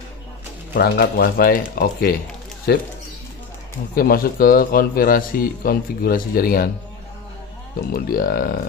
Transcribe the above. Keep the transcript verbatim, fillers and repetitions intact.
Perangkat WiFi, oke, sip. Oke, masuk ke konfigurasi konfigurasi jaringan. Kemudian.